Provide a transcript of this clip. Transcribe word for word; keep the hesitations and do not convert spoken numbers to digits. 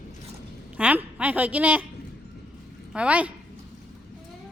หามให้เคยกินแน่ ไปไว้.